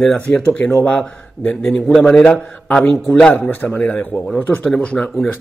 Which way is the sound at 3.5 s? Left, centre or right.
Left.